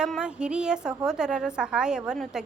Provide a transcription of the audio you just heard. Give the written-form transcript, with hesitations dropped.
ತಮ್ಮ ಹಿರಿಯ ಸಹೋದರರ ಸಹಾಯವನ್ನು.